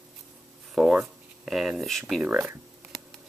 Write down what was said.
4, and this should be the rare.